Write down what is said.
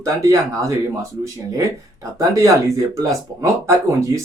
တန်း150ထဲမှာဆိုလို့ရှိရင်လေဒါတန်း140 plus ပေါ့နော်။ Add on ကြီး။